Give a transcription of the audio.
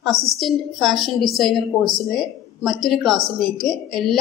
Assistant fashion designer കോഴ്സിലെ മറ്റൊരു ക്ലാസ്സിലേക്ക് എല്ലാ